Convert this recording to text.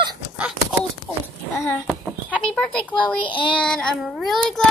Hold. Happy birthday, Chloe, and I'm really glad.